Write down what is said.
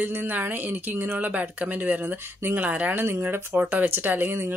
നിന്നാണ് എനിക്ക് ഇങ്ങനെയുള്ള ബാഡ് കമൻറ്റ് വരുന്നത്. നിങ്ങൾ ആരാണ് നിങ്ങളുടെ ഫോട്ടോ വെച്ചിട്ട് അല്ലെങ്കിൽ നിങ്ങൾ